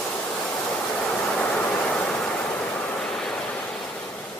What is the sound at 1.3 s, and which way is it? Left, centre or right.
Vehicle, centre.